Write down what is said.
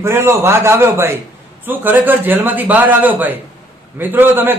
વિફરેલો વાઘ આવ્યો ભાઈ? શું ખરેખર જેલમાંથી બહાર આવ્યો ભાઈ? મિત્રો, તમે.